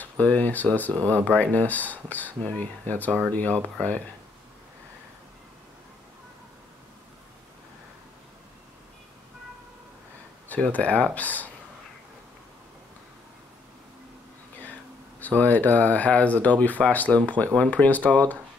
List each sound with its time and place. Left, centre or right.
0.0 s speech: left
10.5 s speech: left
15.1 s speech: left